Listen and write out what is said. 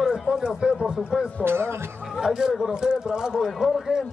Corresponde a usted, por supuesto, ¿verdad? Hay que reconocer el trabajo de Jorge.